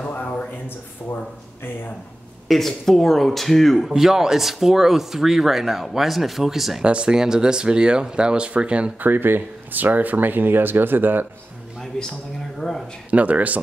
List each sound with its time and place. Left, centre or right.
2.4 s speech: centre
3.9 s speech: centre
6.8 s speech: right
9.0 s speech: right
12.5 s speech: centre
13.1 s speech: right